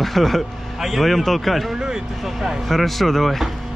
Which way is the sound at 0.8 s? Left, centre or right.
Centre.